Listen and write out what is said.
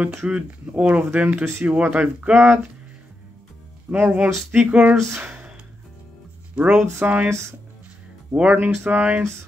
Through all of them to see what I've got. Normal stickers, road signs, warning signs.